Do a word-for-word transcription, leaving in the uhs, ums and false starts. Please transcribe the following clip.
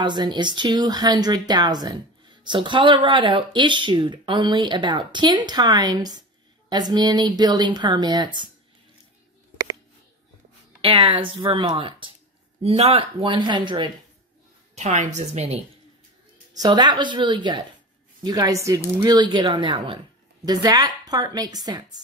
Is two hundred thousand. So Colorado issued only about ten times as many building permits as Vermont, not one hundred times as many. So that was really good. You guys did really good on that one. Does that part make sense?